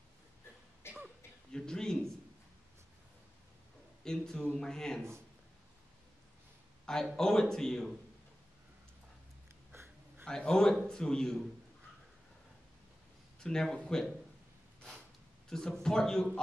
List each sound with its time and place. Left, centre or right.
0.8 s throat clearing: left
1.5 s a sound: centre
4.0 s a man's voice: centre
7.2 s a man's voice: centre
9.7 s a sound: right
10.2 s a man's voice: centre
13.4 s a man's voice: centre
15.5 s a man's voice: centre